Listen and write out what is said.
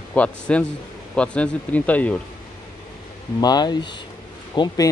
430 euros. Mas compensa.